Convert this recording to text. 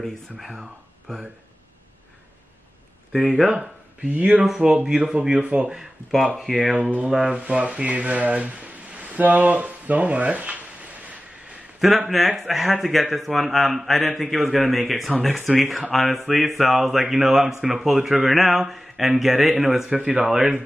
Somehow, but there you go. Beautiful, beautiful, beautiful Botkier. I love Botkier bags so, so much. Then up next, I had to get this one. I didn't think it was gonna make it till next week, honestly. So I was like, you know what, I'm just gonna pull the trigger now and get it. And it was $50.